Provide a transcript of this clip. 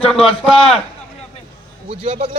चेंडू असतात. उजव्या बघ.